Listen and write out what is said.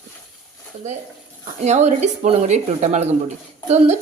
ഇത് ഞാൻ ഒരു ടീസ്പൂണും കൂടി ഇട്ടു കേട്ടോ മുളകും പൊടി. ഇതൊന്ന്.